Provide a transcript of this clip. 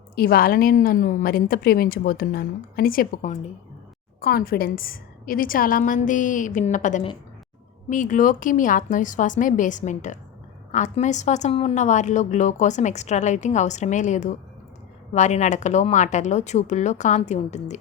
ఇవాళ నేను నన్ను మరింత ప్రేమించబోతున్నాను అని చెప్పుకోండి. కాన్ఫిడెన్స్, ఇది చాలామంది విన్న పదమే. మీ గ్లోకి మీ ఆత్మవిశ్వాసమే బేస్మెంట్. ఆత్మవిశ్వాసం ఉన్న వారిలో గ్లో కోసం ఎక్స్ట్రా లైటింగ్ అవసరమే లేదు. వారి నడకలో, మాటల్లో, చూపుల్లో కాంతి ఉంటుంది.